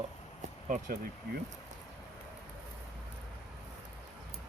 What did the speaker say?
Parçalayıp yiyor.